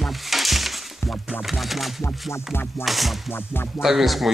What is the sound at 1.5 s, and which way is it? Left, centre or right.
Speech, centre.